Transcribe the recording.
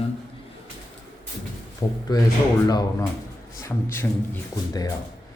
복도에서 올라오는 3층 입구인데요.